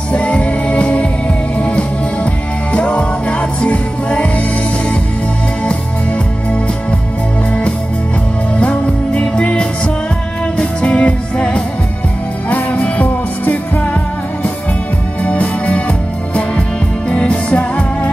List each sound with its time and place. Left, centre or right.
0.1 s music: left
8.5 s music: left
15.2 s music: left
17.1 s music: left